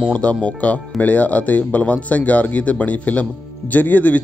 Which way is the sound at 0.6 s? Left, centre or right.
Left.